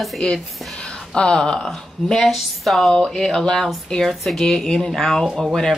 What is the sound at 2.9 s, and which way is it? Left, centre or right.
Speech, centre.